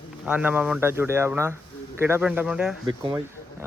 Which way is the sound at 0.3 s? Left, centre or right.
Centre.